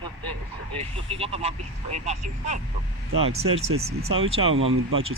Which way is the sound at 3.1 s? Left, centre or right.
Centre.